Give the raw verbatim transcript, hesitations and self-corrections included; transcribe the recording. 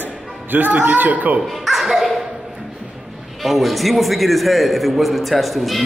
Just to get your coat. Always. He would forget his head if it wasn't attached to his